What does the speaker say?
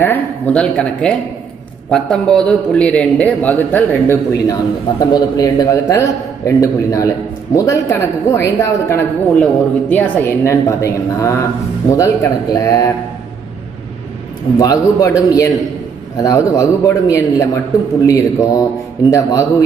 முதல் கணக்கு 19.2 வகுத்தல் 2.4. 19.2 வகுத்தல் 2.4. முதல் கணக்குக்கும் ஐந்தாவது கணக்குக்கும் உள்ள ஒரு வித்தியாசம் என்னன்னு பார்த்தீங்கன்னா, முதல் கணக்கில் வகுபடும் எண், அதாவது வகுபடும் எண்ணில் மட்டும் புள்ளி இருக்கும். இந்த வகு